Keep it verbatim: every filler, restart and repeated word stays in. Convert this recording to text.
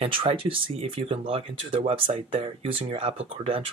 and try to see if you can log into their website there using your Apple credentials.